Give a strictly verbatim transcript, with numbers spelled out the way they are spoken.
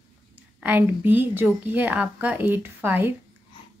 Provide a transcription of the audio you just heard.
and B जो कि है आपका एट फाइव।